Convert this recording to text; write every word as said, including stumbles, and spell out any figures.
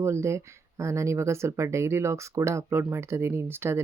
ಅಲ್ಲದೆ ನಾನಿವಾಗ ಸ್ವಲ್ಪ ಡೈಲಿ ವ್ಲಾಗ್ಸ್ ಕೂಡ ಅಪ್ಲೋಡ್ ಮಾಡ್ತಾಯಿದ್ದೀನಿ ಇನ್ಸ್ಟಾದಲ್ಲಿ.